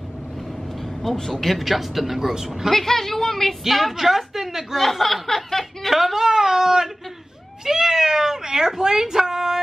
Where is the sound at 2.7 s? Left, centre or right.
Centre.